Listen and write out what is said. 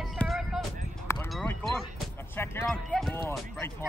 Right, good. Let's check here on. Good, great.